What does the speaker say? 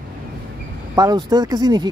Para usted, ¿qué significa?